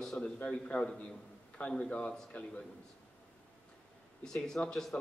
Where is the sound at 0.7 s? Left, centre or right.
Left.